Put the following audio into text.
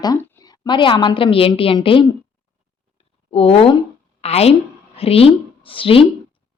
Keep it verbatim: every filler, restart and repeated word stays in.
మరి ఆ మంత్రం ఏంటి అంటే ఓం ఐం హ్రీం శ్రీం.